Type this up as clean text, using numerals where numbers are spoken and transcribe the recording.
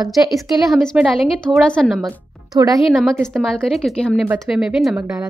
पक जाए इसके लिए हम इसमें डालेंगे थोड़ा सा नमक। थोड़ा ही नमक इस्तेमाल करें क्योंकि हमने बथुए में भी नमक डाला।